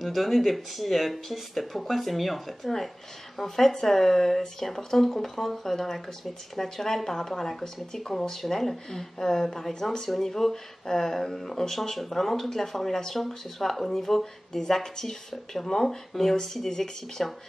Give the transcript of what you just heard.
Nous donner des petites pistes, pourquoi c'est mieux en fait. Ouais. En fait, ce qui est important de comprendre dans la cosmétique naturelle par rapport à la cosmétique conventionnelle, par exemple, c'est au niveau, on change vraiment toute la formulation, que ce soit au niveau des actifs purement, mais aussi des excipients.